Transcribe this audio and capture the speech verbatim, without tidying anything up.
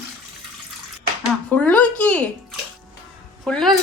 ആ, full ഒഴിക്കേ, full.